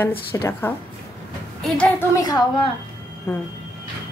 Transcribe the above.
এনেছে সেটা খাও। এটা তুমি খাও মা। হুম।